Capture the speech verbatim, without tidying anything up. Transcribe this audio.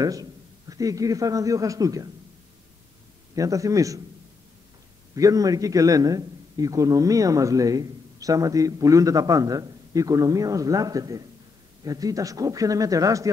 Αυτοί οι κύριοι φάγαν δύο χαστούκια. Για να τα θυμίσω. Βγαίνουν μερικοί και λένε, η οικονομία μας, λέει, σαν ότι πουλούνται τα πάντα, η οικονομία μας βλάπτεται. Γιατί τα Σκόπια είναι μια τεράστια